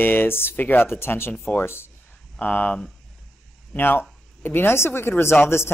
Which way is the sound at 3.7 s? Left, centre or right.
Left.